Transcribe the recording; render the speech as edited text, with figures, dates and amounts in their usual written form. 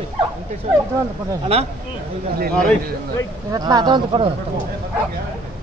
ಇದು ಒಂದು ಕೊಡು. ಅಣ್ಣ. ರತ್ನ, ಅದೊಂದು ಕೊಡು.